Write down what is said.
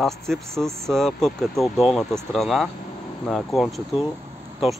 Разцеп с пъпката от долната страна на клончето, точно.